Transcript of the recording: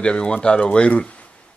Jaɓi wonta ɗo wayrude.